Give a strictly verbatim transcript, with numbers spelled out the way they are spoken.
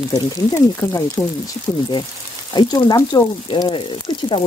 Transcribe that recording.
굉장히 건강에 좋은 식품인데, 아, 이쪽 남쪽, 어, 끝이다.